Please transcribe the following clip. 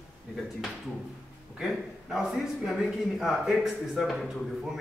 negative 2. Okay, now since we are making x the subject of the formula,